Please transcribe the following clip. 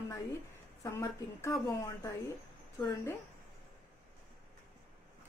ఉన్నాయి. సమ్మర్కి ఇంకా బాగుంటాయి చూడండి.